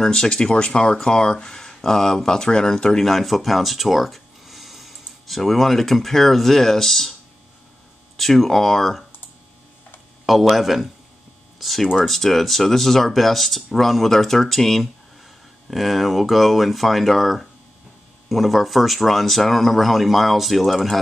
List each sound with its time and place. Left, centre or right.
0.0 s speech: centre
8.2 s speech: centre
10.5 s speech: centre